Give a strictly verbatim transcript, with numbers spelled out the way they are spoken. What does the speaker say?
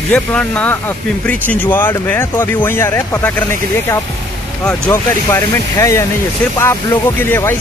ये प्लांट ना पिंपरी चिंचवड में है, तो अभी वहीं जा रहे हैं पता करने के लिए कि आप जॉब का रिक्वायरमेंट है या नहीं है। सिर्फ आप लोगों के लिए भाई।